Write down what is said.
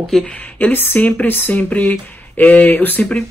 Porque ele sempre, eu sempre.